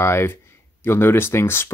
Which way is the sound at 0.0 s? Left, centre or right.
Left.